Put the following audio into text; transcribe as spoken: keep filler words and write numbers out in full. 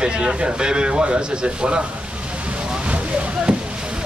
钱，袂袂，我会共你谢谢，我啦。